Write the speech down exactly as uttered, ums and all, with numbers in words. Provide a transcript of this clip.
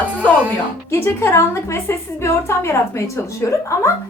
Olmuyor. Gece karanlık ve sessiz bir ortam yaratmaya çalışıyorum ama